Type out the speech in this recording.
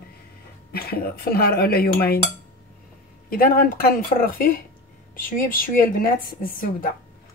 في نهار ولا يومين. إذا غنبقى نفرغ فيه بشوية بشوية البنات الزبدة.